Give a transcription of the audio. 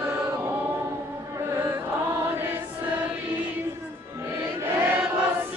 Le temps des cerises.